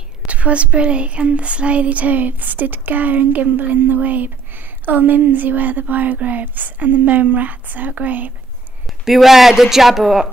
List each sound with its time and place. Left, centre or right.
0.3 s speech: right
9.0 s speech: centre